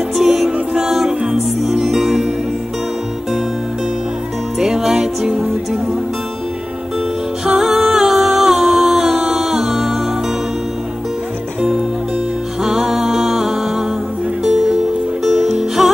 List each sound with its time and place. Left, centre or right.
0.3 s music: right
4.6 s music: centre
7.4 s a capella: centre
12.6 s music: centre